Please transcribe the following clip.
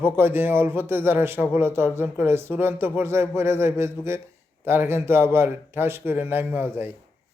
কয়দিন অল্পতে যারা সফলতা অর্জন করে চূড়ান্ত পর্যায়ে পড়ে যায় ফেসবুকে, তারা কিন্তু আবার ঠাস করে নামিয়াও যায়।